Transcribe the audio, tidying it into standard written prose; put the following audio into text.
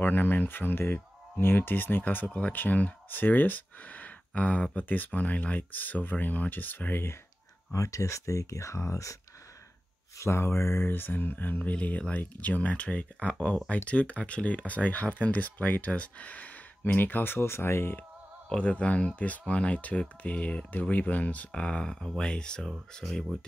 Ornament from the new Disney Castle Collection series, but this one I like so very much. It's very artistic. It has flowers and really like geometric. Oh, I took actually, as I have them displayed as mini castles, other than this one, I took the ribbons away so it would